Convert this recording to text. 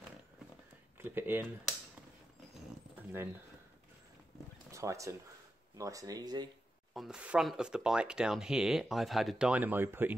Clip it in and then tighten nice and easy. On the front of the bike down here, I've had a dynamo put